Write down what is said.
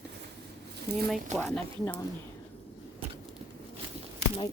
นี่ไม้กวาดนะพี่น้องนี่ ไม้